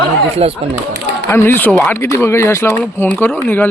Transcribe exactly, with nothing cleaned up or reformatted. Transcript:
दिसलाच पण नाही का? आणि मी सो वाट किती बघा, यशला मला फोन करू निघाले.